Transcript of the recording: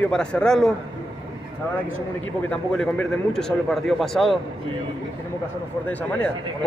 Para cerrarlo, la verdad que somos un equipo que tampoco le convierte mucho, salvo el partido pasado, y tenemos que hacernos fuerte de esa manera.